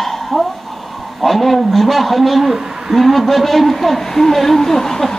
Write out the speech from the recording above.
あのグバはねるいるがだいたなるんだ。